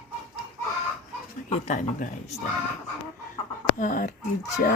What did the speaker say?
Makita nyo, guys. Dali. Ari siya.